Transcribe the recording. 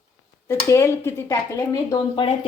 तर तेल किती टाकले मी? 2 पळ्या.